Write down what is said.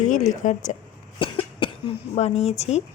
Liquor চা বানিয়েছি।